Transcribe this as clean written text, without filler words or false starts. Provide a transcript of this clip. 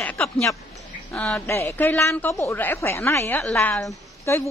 Sẽ cập nhật để cây lan có bộ rễ khỏe này á, là cây.